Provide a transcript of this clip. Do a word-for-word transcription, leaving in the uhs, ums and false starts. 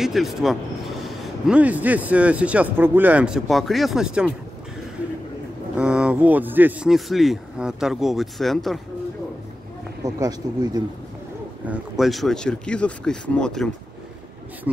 Строительство. Ну и здесь сейчас прогуляемся по окрестностям. Вот здесь снесли торговый центр. Пока что выйдем к Большой Черкизовской, смотрим.